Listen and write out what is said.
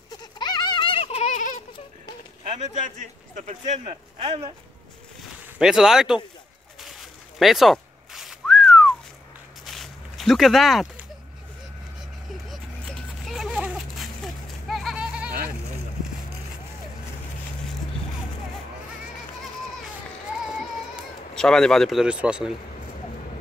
Eme xhaxhi, s'të pëlqen më? Eme. Meco, dale këtu. Meco. Look at that. Qa vendi vadi për të regjistruar Sanel?